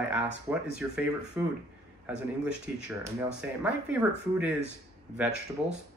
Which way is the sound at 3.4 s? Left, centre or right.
Centre.